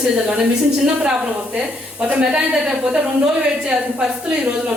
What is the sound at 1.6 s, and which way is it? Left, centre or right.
Speech, right.